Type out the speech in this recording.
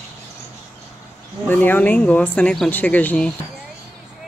Daniel nem gosta, né, quando chega gente.